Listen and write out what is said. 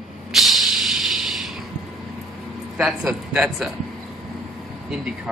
That's a IndyCar.